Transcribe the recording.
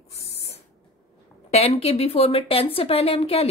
10 के बिफोर में 10 से पहले हम क्या